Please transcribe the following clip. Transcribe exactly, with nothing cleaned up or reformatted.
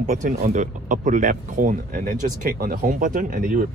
Button on the upper left corner, and then just click on the home button, and then you will